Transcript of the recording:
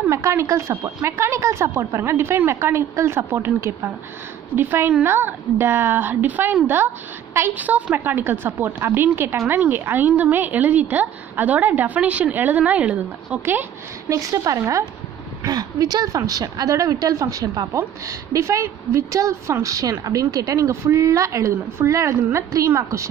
Mechanical support. Mechanical support பாருங்கள், define mechanical சப்போர்ட்னு கேட்பாங்க. டிஃபைன்னா define the types of mechanical support அப்படின்னு கேட்டாங்கன்னா நீங்கள் ஐந்துமே எழுதிட்டு அதோட டெஃபனிஷன் எழுதுனா எழுதுங்க. ஓகே, நெக்ஸ்ட்டு பாருங்கள், விட்டல் ஃபங்க்ஷன். அதோட விட்டல் ஃபங்க்ஷன் பார்ப்போம். டிஃபைன் விட்டல் ஃபங்க்ஷன் அப்படின்னு கேட்டால் நீங்கள் ஃபுல்லாக எழுதணும். ஃபுல்லாக எழுதணும்னா 3 மார்க் கொஷின்.